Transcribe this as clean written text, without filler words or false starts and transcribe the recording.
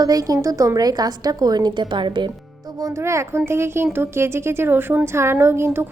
কিন্তু তোমরা এই কাজটা করে নিতে পারবে। তো বন্ধুরা, এখন থেকে কিন্তু কেজি কেজি রসুন ছাড়ানো কিন্তু